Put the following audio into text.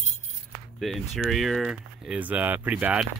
The interior is pretty bad.